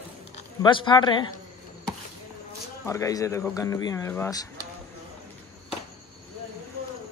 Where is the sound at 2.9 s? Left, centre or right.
Centre.